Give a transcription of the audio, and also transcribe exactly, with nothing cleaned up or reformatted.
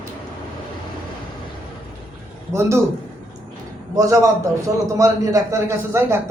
বন্ধু, মজা বাদ দাও, চলো তোমার নিয়ে ডাক্তারের কাছে যাই। ডাক্তার।